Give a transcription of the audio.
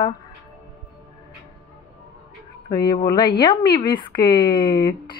तो ये बोल रहा है यम्मी बिस्किट।